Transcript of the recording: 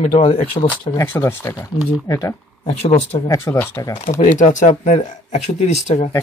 এটা 110 টাকা। 110 টাকা। জি। এটা 110 টাকা। 110 টাকা। তারপর এটা আছে আপনার 130 টাকা।